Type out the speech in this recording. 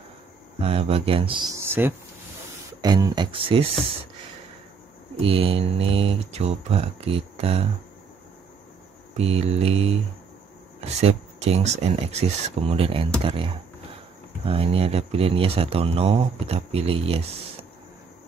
Nah, bagian save and exit ini coba kita pilih save change and exit, kemudian enter ya. Nah, ini ada pilihan yes atau no, kita pilih yes.